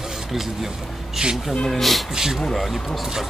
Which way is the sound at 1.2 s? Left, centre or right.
Right.